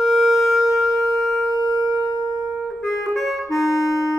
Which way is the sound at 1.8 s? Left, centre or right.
Centre.